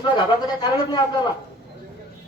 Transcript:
घाबरायचं काही कारणच नाही आपल्याला.